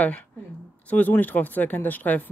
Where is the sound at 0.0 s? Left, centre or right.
Centre.